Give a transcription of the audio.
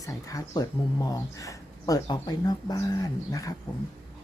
สัยทัศน์เปิดมุมมอง เปิดออกไปนอกบ้านนะครับผม